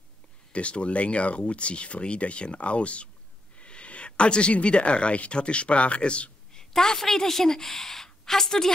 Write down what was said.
Desto länger ruht sich Friederchen aus. Als es ihn wieder erreicht hatte, sprach es: Da, Friederchen, hast du die